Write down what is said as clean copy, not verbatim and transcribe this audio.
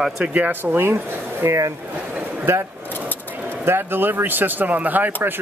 to gasoline, and that delivery system on the high pressure